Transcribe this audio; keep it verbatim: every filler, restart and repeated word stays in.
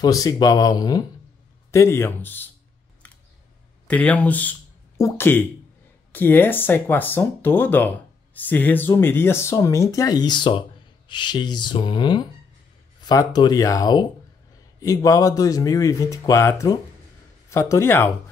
Fosse igual a um, teríamos, teríamos o quê? Que essa equação toda, ó, se resumiria somente a isso, ó, x um fatorial igual a dois mil e vinte e quatro fatorial.